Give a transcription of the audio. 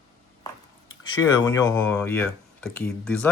Ще у нього є такий дизайн.